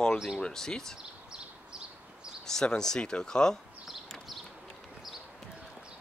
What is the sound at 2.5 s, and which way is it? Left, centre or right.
Speech, centre.